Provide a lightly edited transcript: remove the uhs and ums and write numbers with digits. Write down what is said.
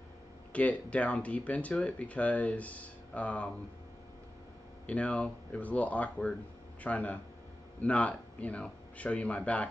get down deep into it because, you know, it was a little awkward trying to not, you know, show you my back.